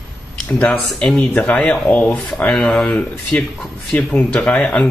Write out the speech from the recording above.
Das Mi 3 auf einem 4.3.